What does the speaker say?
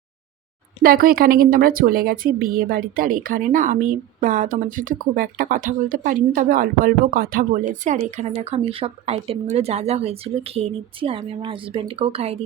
দেখো এখানে কিন্তু আমরা চলে গেছি বিয়ে বাড়িতে। আর এখানে না আমি তোমাদের সাথে খুব একটা কথা বলতে পারিনি, তবে অল্প অল্প কথা বলেছি। আর এখানে দেখো আমি সব আইটেমগুলো যা যা হয়েছিল খেয়ে নিচ্ছি, আর আমি আমার হাজব্যান্ডকেও খাইয়ে দিচ্ছি।